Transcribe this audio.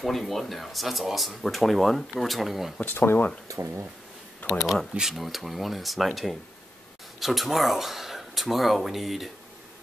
21 now, so that's awesome. We're 21? We're 21. What's 21? 21. 21. You should know what 21 is. 19. So tomorrow we need